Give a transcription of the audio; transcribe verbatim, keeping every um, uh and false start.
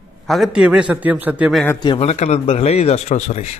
அகத்தியமே சத்தியம், சத்தியமே அகத்தியம். வணக்கம் நண்பர்களே, இது அஸ்ட்ரோ சுரேஷ்.